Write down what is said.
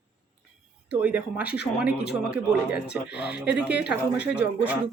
তো ওই দেখো মাসি সমানে কিছু আমাকে বলে যাচ্ছে। এদিকে ঠাকুরমশাই যজ্ঞ শুরু।